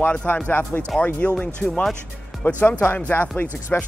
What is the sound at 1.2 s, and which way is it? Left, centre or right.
Speech, left.